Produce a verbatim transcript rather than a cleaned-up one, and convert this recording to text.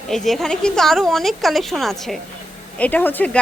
এই যে এখানে কিন্তু আরো অনেক কালেকশন আছে। এটা হচ্ছে।